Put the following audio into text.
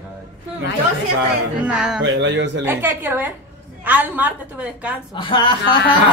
Yo sí estoy estresada. Nada. Pues la Jocelyn. Es que quiero ver. Ah, el martes tuve descanso.